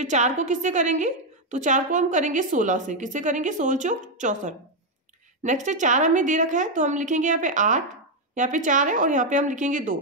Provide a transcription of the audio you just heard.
फिर 4 को किससे करेंगे, तो 4 को हम करेंगे 16 से। किससे करेंगे, 16 चौक 64। नेक्स्ट है 4 हमें दे रखा है तो हम लिखेंगे यहाँ पे 8, यहाँ पे 4 है और यहाँ पे हम लिखेंगे 2।